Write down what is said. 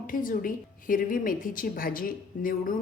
मोठी जुडी हिरवी मेथीची भाजी निवडून.